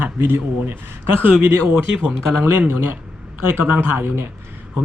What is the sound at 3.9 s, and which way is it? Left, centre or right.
Speech, right.